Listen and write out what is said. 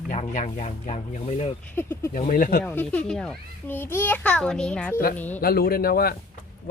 ยังยังยังยังยังไม่เลิก ยังไม่เลิก เที่ยวหนีเที่ยว หนีเที่ยว ตัวนี้นะตัวนี้ แล้วรู้ด้วยนะว่า